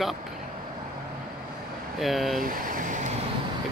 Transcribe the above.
Up and